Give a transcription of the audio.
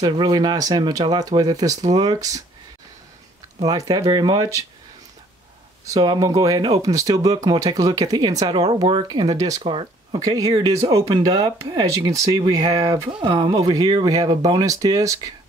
It's a really nice image. I like the way that this looks. I like that very much. So I'm going to go ahead and open the steelbook and we'll take a look at the inside artwork and the disc art. Okay, here it is opened up. As you can see, we have over here we have a bonus disc.